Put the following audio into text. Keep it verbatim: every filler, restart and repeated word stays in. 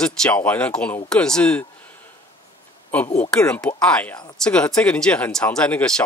是脚环的功能，我个人是，呃，我个人不爱啊。这个这个零件很常在那个小。